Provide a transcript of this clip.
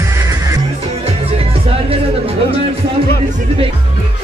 Server Hanım, Ömer sahnede sizi bekliyor.